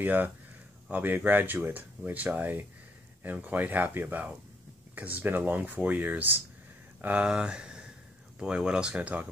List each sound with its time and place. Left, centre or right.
0.0 s speech: right
7.2 s speech: centre